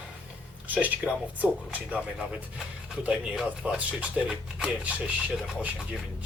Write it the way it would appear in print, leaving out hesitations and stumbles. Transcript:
6 gramów cukru, czyli damy nawet tutaj mniej. Raz, dwa, trzy, cztery, pięć, sześć, siedem, osiem, dziewięć,